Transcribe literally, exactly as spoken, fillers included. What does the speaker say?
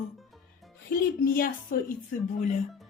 Хліб, м'ясо і цибуля.